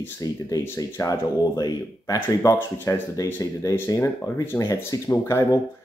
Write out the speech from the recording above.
DC to DC charger, or the battery box, which has the DC to DC in it. I originally had 6mm cable.